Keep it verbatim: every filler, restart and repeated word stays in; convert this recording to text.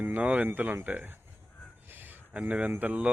ఎన్నో వింతలు ఉంటాయి. అన్ని వింతల్లో.